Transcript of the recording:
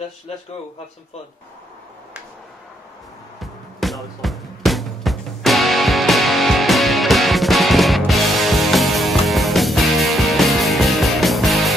Let's go have some fun. No, it's not.